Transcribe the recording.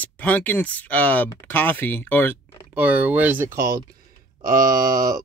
Pumpkin coffee, or what is it called?